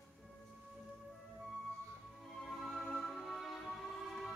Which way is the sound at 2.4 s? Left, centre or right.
Centre.